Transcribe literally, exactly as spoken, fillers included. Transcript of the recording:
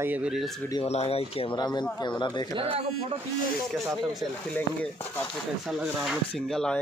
ये भी reels video बनाएगा, ये camera man camera देख रहा है, इसके साथ हम सेल्फी लेंगे। आपको कैसा लग रहा है? हम लोग सिंगल आए।